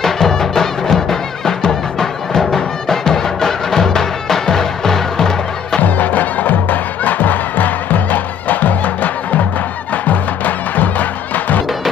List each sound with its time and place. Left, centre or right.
0.0 s music: centre
5.8 s music: left